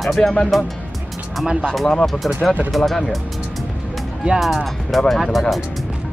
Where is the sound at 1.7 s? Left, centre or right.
Centre.